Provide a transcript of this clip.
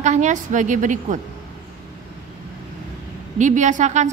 Langkahnya sebagai berikut. Dibiasakan.